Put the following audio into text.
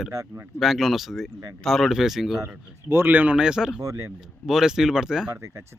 Document. Bank loan వస్తుంది. Bank. Tar road facing. Tar road. బోర్లు ఏమైనా ఉన్నాయా సార్? బోర్లు ఏం లేవు. బోర్ వేసి నీళ్ళు పడతాయా? పడతాయి ఖచ్చితంగా.